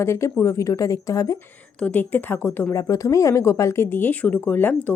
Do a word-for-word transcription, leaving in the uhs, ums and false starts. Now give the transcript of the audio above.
তোমাদেরকে পুরো ভিডিওটা দেখতে হবে, তো দেখতে থাকো তোমরা। প্রথমেই আমি গোপালকে দিয়েই শুরু করলাম। তো।